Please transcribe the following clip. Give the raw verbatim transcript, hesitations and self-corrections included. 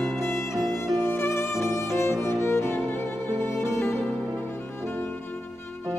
(no speech)